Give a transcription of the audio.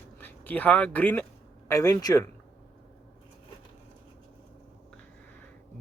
की हा ग्रीन ॲव्हेंचर.